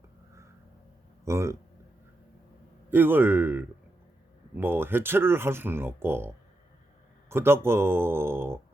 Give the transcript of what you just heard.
이걸 뭐 해체를 할 수는 없고, 그렇다고.